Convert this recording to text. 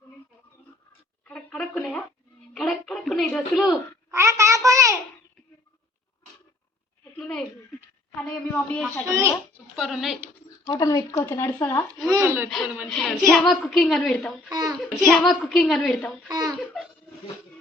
కడక్ కడక్కున్నాయా? కడక్ కడక్కున్నాయి దోశలు. ఎట్లున్నాయి అన్నయ్య? మీ మమ్మీ చేసినట్టున్నాయా? సూపర్ ఉన్నాయి. హోటల్ పెట్టుకోవచ్చు, నడుస్తుందా? హోటల్లో పెట్టుకొని మంచిగా. హేమ కుకింగ్ అని పెడతాం, హేమ కుకింగ్ అని పెడతాం.